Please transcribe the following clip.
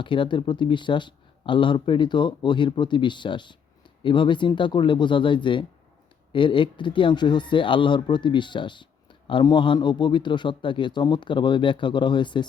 আখিরাতের প্রতি বিশ্বাস, আল্লাহর প্রেরিত ওহির প্রতি বিশ্বাস। এভাবে চিন্তা করলে বোঝা যায় যে এর এক তৃতীয়াংশই হচ্ছে আল্লাহর প্রতি বিশ্বাস। আর মহান ও পবিত্র সত্তাকে চমৎকারভাবে ব্যাখ্যা করা হয়েছে।